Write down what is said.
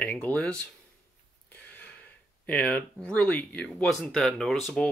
angle is. And really, it wasn't that noticeable.